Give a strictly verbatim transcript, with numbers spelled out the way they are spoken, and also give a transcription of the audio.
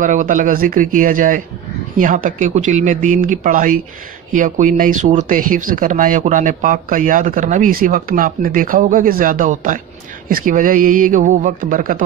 तआला का ज़िक्र किया जाए। यहाँ तक कि कुछ इल्म दीन की पढ़ाई या कोई नई सूरत हिफ्ज़ करना या कुरान पाक का याद करना भी इसी वक्त में आपने देखा होगा कि ज़्यादा होता है। इसकी वजह यही है कि वो वक्त बरकत।